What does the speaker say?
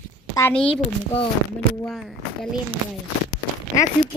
ตอนนี้ผมก็ไม่รู้ว่าจะเล่นอะไร นะคือ